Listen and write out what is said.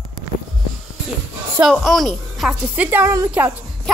So Oni has to sit down on the couch.